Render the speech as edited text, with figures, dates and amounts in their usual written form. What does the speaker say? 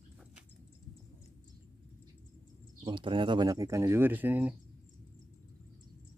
Wah, ternyata banyak ikannya juga di sini nih.